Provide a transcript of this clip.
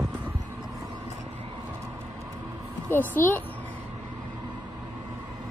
You see it?